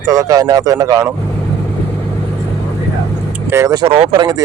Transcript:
അതൊക്കെ അതിനകത്ത് തന്നെ കാണും. ഏകദേശം റോപ്പ് ഇറങ്ങി.